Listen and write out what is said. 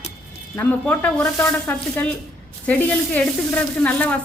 நம்ம போட்ட உரத்தோட சத்துக்கள் செடிகளுக்கு எடுத்துக்கிறதுக்கு நல்ல.